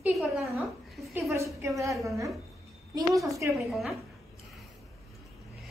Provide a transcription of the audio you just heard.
54 தான், 54 சப்ஸ்கிரைபர் தான் இருக்காங்க. நீங்களும் சப்ஸ்கிரைப் பண்ணிக்கோங்க.